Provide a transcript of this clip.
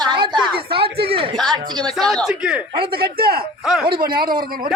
சாட்சிக்கு சாட்சிக்கு சாட்சிக்கு வச்சாங்க. சாட்சிக்கு. பணத்தை கட்டு. ஓடி பண்ணி ஆட்டோ வரது.